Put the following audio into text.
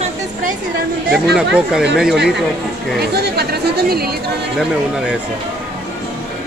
Deme una coca de medio litro. Eso de 400 mililitros. Deme una de esas.